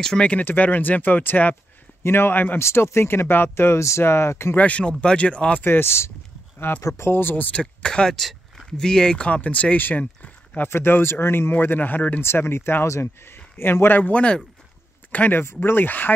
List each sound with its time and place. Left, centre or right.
0.0 s speech: centre
0.5 s speech: left
2.6 s speech: left
4.6 s speech: left
5.7 s speech: left
6.8 s speech: left
7.1 s speech: left
7.5 s speech: centre
10.7 s speech: left
12.2 s speech: left
15.4 s speech: left